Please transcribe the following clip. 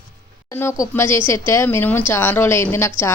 ఒక ఉప్మా చేసి అయితే మినిమం చాలా రోజులు అయింది నాకు.